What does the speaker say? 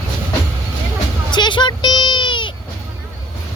66।